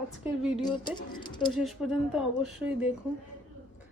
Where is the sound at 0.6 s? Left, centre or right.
Centre.